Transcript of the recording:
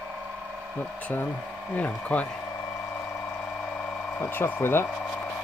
But yeah, I'm quite chuffed with that.